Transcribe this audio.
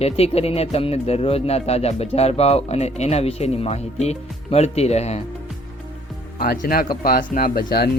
જેથી કરીને તમને દરરોજના તાજા બજાર ભાવ અને એના વિશેની માહિતી મળતી રહે. આજના કપાસના બજારની.